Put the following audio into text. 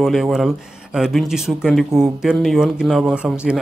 Loolee waral duñ ci sukkandiku benn yoon ginnaaw ba nga xam si ne.